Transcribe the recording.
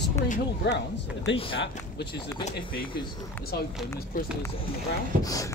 Spring Hill grounds, the DCAT, which is a bit iffy because it's open, there's prisoners on the ground.